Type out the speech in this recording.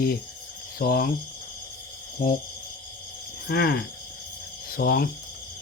2 6 5 2.